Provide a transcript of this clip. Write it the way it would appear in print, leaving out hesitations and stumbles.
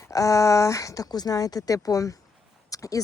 Таку, знаєте, типу.